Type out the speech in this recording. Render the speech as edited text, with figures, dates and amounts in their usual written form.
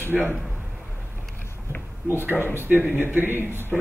Член, ну скажем, степени 3.